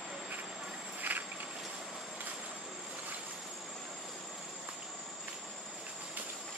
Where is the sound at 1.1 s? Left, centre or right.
Right.